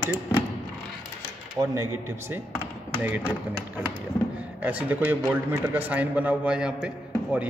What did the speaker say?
और नेगेटिव से negative connect कर दिया। ऐसे देखो ये वोल्ट मीटर का साइन बना हुआ है यहाँ पे, और।